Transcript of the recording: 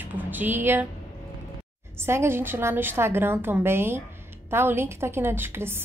por dia. Segue a gente lá no Instagram também, tá? O link tá aqui na descrição.